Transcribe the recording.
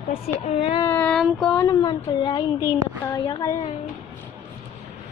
Kasi alam ko naman pala, hindi na tayo ka lang.